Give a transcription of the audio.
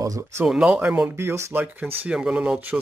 So now I'm on BIOS. Like you can see, I'm gonna now